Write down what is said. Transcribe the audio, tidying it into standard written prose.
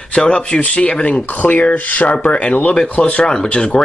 So it helps you see everything clear, sharper, and a little bit closer on, which is great.